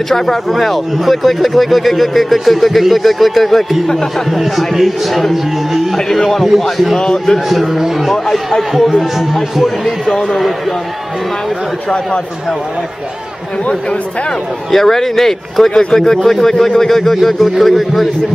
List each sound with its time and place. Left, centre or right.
0.1 s speech: centre
4.3 s speech: centre
5.9 s speech: centre
7.0 s a man's voice: centre
7.4 s speech: centre
10.0 s speech: centre
14.7 s speech: centre